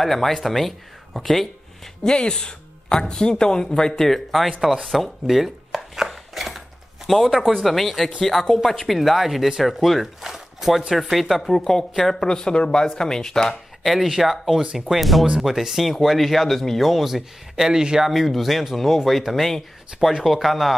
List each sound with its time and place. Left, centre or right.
0.0 s speech: centre
2.0 s speech: left
4.8 s chopping: centre
7.3 s speech: centre
8.8 s speech: centre
10.2 s a sound: centre
10.9 s speech: centre
12.3 s speech: centre
13.8 s speech: centre
18.0 s speech: centre
20.1 s speech: centre